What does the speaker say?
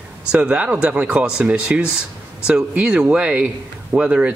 So that'll definitely cause some issues. So either way, whether